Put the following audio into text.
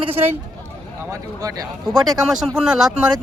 कशी राहील? कामाची उभाट्या. उभाट्या कामात संपूर्ण लात मारत.